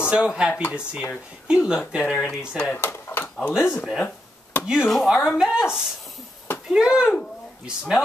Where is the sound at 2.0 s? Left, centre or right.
Centre.